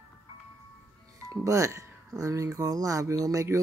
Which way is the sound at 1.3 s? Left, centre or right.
Right.